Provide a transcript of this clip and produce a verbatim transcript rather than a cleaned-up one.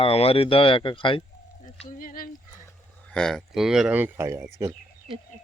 আমারই দাও, একা খাই। তুমি আর আমি। হ্যাঁ, তুমি আর আমি খাই আজকাল।